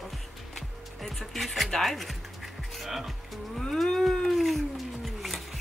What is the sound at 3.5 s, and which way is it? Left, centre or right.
Cat, centre.